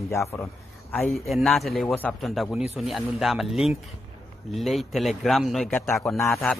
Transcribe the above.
Jafoɗon ay en naata ley WhatsApp toon dagu ni. So ni a nuldama link ley Telegram, noye gatta ko naata.